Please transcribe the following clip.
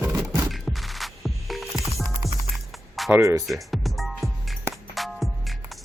바로 열쇠.